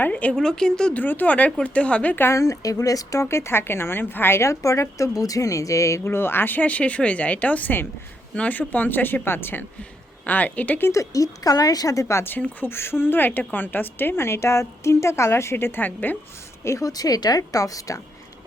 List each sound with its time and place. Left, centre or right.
0.0 s speech: left
0.4 s speech: centre
0.9 s speech: left
2.3 s a woman's voice: left
3.2 s a woman's voice: left
6.1 s speech: left
10.9 s a woman's voice: left
16.6 s a woman's voice: left
16.9 s a woman's voice: left